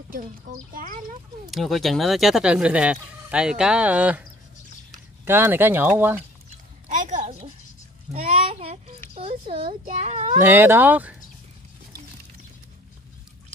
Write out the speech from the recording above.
Chừng con cá nó. Nhưng mà coi chừng nó chết hết trơn rồi nè. Tại vì cá này cá nhỏ quá. Ê, ê, uống sữa cha ơi. Nè đó.